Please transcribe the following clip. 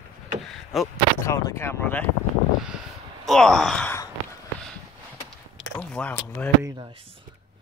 Oh, cover the camera there. Oh, oh wow, very nice.